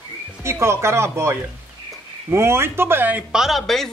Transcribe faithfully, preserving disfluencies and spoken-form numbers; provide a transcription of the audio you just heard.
E colocaram a boia. Muito bem, parabéns.